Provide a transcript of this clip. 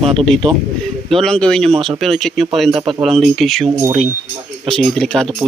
Na to dito. Ganoon lang gawin nyo mga sir, pero check nyo pa rin dapat walang linkage yung o-ring kasi delikado po.